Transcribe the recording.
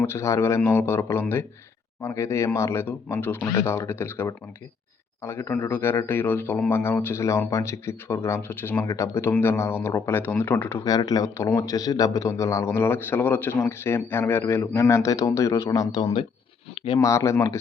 వచ్చేసి 6,810 రూపాయలు ఉంది. మనకైతే ఏం మారలేదు, మనం చూసుకున్నట్టయితే ఆల్రెడీ తెలుసు కాబట్టి మనకి. అలాగే 22 క్యారెట్ ఈరోజు తులం బంగారం వచ్చేసి 11.664 గ్రామ్స్ వచ్చేసి మనకి 79,400 రూపాయలు అయితే ఉంది. 22 క్యారెట్ తులం వచ్చేసి 79,400. అలాగే సిల్వర్ వచ్చేసి మనకి సేమ్ 86,000. నిన్న ఎంత అయితే ఉందో ఈరోజు కూడా అంతే ఉంది, ఏం మారలేదు మనకి.